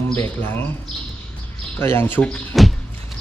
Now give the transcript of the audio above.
เบรกหลัง ก็ยังชุบ